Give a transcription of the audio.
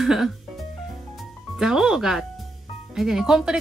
ザオウが、あれだね、コンプレ